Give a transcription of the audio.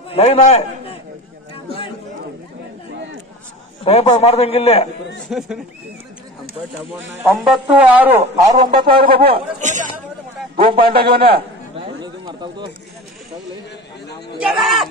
नाही नाही टाइमपास ಮಾಡ್ದಂಗಿಲ್ಲ. 9-6, 6-9 6 बाबू. 2 पॉइंट घेऊन या.